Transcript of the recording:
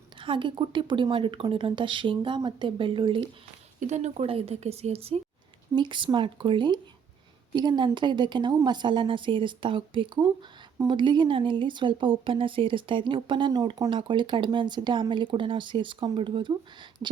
ಹಾಗೆ ಕುಟ್ಟಿ ಪುಡಿ ಮಾಡಿಟ್ಕೊಂಡಿರುವಂಥ ಶೇಂಗಾ ಮತ್ತು ಬೆಳ್ಳುಳ್ಳಿ ಇದನ್ನು ಕೂಡ ಇದಕ್ಕೆ ಸೇರಿಸಿ ಮಿಕ್ಸ್ ಮಾಡ್ಕೊಳ್ಳಿ. ಈಗ ನಂತರ ಇದಕ್ಕೆ ನಾವು ಮಸಾಲಾನ ಸೇರಿಸ್ತಾ ಹೋಗಬೇಕು. ಮೊದಲಿಗೆ ನಾನಿಲ್ಲಿ ಸ್ವಲ್ಪ ಉಪ್ಪನ್ನು ಸೇರಿಸ್ತಾ ಇದ್ದೀನಿ. ಉಪ್ಪನ್ನು ನೋಡ್ಕೊಂಡು ಹಾಕೊಳ್ಳಿ, ಕಡಿಮೆ ಅನಿಸಿದ್ರೆ ಆಮೇಲೆ ಕೂಡ ನಾವು ಸೇರಿಸ್ಕೊಂಡ್ಬಿಡ್ಬೋದು.